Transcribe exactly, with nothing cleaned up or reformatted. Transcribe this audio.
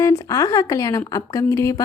ஆஹா கல்யாணம் upcoming review.